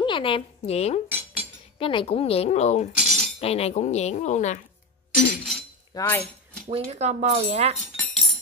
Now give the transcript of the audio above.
Nha anh em, nhuyễn. Cái này cũng nhuyễn luôn, cây này cũng nhuyễn luôn nè. Rồi, nguyên cái combo vậy đó.